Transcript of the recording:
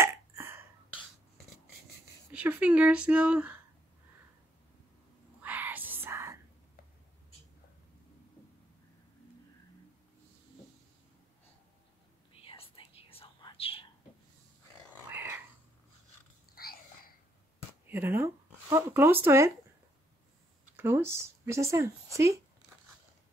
Where's your fingers go? Where's the sun? Mia's thinking so much. Where? You don't know? Oh, close to it. Close. Where's the sun? See?